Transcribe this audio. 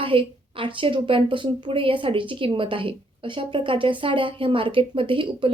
आहे. 800 रुपयांपासून पुढे या साडीची किंमत आहे. अशा प्रकारच्या साड्या ह्या मार्केटमध्येही उपलब्ध.